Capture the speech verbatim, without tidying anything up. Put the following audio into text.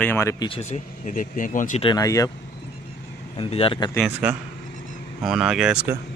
भाई हमारे पीछे से ये देखते हैं कौन सी ट्रेन आई है, अब इंतज़ार करते हैं इसका। हॉर्न आ गया इसका।